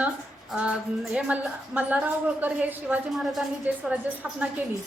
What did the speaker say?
हे मल्हारराव होळकर हे शिवाजी महाराजांनी जे स्वराज्य स्थापना केली.